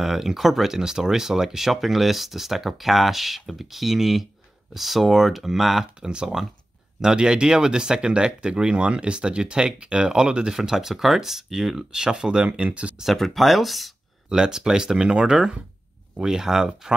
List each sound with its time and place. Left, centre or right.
0.0 s speech: centre
6.0 s speech: centre
11.9 s speech: centre
12.4 s speech: right
13.0 s speech: centre
14.3 s speech: centre